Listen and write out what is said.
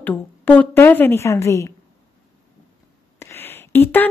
Του ποτέ δεν είχαν δει. Ήταν